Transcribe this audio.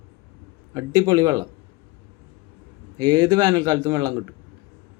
അടിപൊളി വെള്ളം, ഏത് വേനൽക്കാലത്തും വെള്ളം കിട്ടും.